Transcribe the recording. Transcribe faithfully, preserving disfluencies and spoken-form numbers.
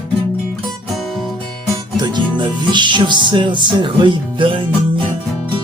Тоді навіщо все це гойдання?